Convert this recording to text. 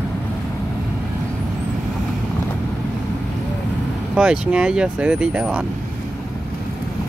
ខយឆ្ងាយយកស្រើតិចទៅអត់។